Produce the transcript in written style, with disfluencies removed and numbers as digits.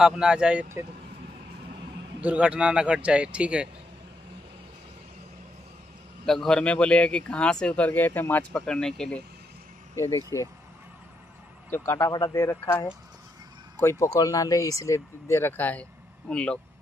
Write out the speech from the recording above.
ना आ जाए, फिर दुर्घटना ना घट जाए, ठीक है। तो घर में बोले कि कहाँ से उतर गए थे माछ पकड़ने के लिए। ये देखिए जो काटा फाटा दे रखा है, कोई पकड़ ना ले इसलिए दे रखा है उन लोग।